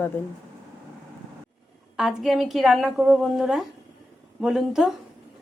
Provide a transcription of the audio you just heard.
পাবেন। আজকে আমি কি রান্না করব বন্ধুরা বলুন তো?